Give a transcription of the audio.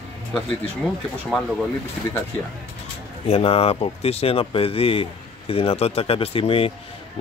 Του αθλητισμού και πόσο μάλλον κολύμπι στην πειθαρχία. Για να αποκτήσει ένα παιδί τη δυνατότητα κάποια στιγμή.